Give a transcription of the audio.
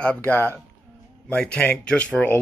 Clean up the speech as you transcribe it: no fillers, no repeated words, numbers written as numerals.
I've got my tank just for a